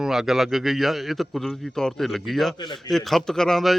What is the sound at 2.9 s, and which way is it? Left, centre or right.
Speech, centre.